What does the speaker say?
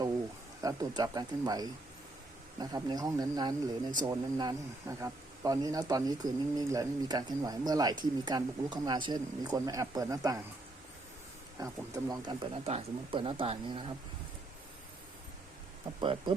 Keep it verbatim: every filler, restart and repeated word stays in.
ตูและตรวจจับการเคลื่อนไหว นะครับ ในห้องนั้นๆ หรือในโซนนั้นๆนะครับ ตอนนี้นะตอนนี้คือนิ่งๆเลยไม่มีการเคลื่อนไหว เมื่อไหร่ที่มีการบุกรุกเข้ามาเช่น มีคนมาแอบเปิดหน้าต่าง ผมจำลองการเปิดหน้าต่าง สมมติเปิดหน้าต่างนี้นะครับ พอเปิดปุ๊บ